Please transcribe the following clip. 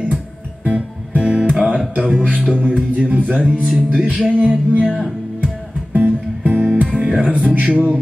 От того, что мы видим, зависит движение дня. Я разучивал.